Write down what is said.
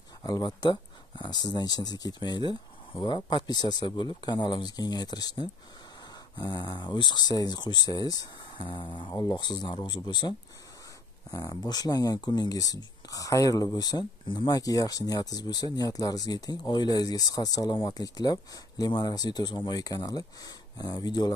Albatta, sizdan hech narsa ketmaydi va podpisatsiya bo'lib kanalimizni kengaytirishni o'z hissangizni qo'shsangiz, Alloh sizdan rozi bo'lsin. Boshlangan kuningiz xayrli bo'lsin. Nimaki yaxshi niyatingiz bo'lsa, niyatlaringizga yeting. Oilangizga sihat salomatlik tilab, Lemon Rasitos ommaviy kanali videolar.